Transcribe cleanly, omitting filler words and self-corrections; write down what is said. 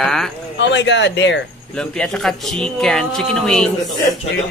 Oh my God, there. Lumpia at saka chicken. Chicken wings.